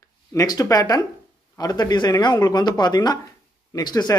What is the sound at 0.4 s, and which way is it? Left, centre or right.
Speech, left.